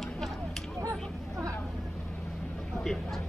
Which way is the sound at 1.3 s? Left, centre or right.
Right.